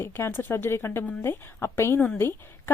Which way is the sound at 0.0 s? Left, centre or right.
Left.